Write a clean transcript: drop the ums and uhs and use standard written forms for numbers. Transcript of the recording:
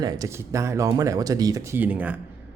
ไหร่จะคิดได้รอเมื่อไหร่ว่าจะดีสักทีหนึ่งอะ